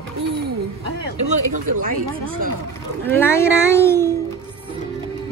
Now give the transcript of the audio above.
Ooh. Look, it comes with lights and stuff. Light.